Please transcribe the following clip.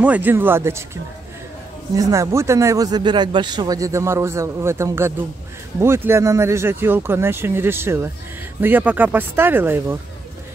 Мой один Владочкин. Не знаю, будет она его забирать, большого Деда Мороза, в этом году. Будет ли она наряжать елку, она еще не решила. Но я пока поставила его.